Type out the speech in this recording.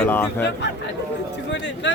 ஆக.